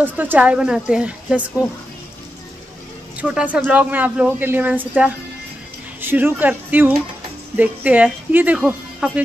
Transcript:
दोस्तों चाय बनाते हैं, let's go. छोटा सा ब्लॉग मैं आप लोगों के लिए मैंने सोचा शुरू करती हूँ, देखते हैं। ये देखो आपके।